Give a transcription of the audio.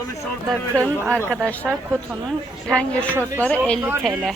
Bakın arkadaşlar, Koton'un penye şortları 50 TL.